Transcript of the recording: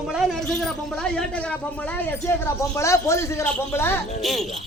பொம்பளை, நர்ஸுங்கிற பொம்பளை, ஏட்டுக்கிற பொம்பளை, எஸ்ஏக்கிற பொம்பளை, போலீஸுக்கிற பொம்பளை.